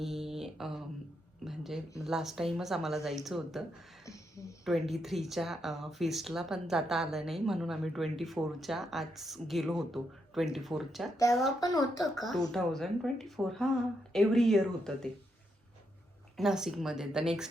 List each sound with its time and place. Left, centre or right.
0.0 s mantra: centre
1.5 s a sound: centre
2.0 s speech: centre
4.0 s a sound: centre
4.6 s speech: centre
11.6 s speech: centre
12.5 s speech: centre
16.4 s speech: centre